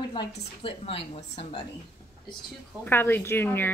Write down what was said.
Would like to split mine with somebody. It's too cold. Probably Junior.